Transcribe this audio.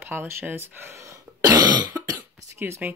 Polishes. Excuse me.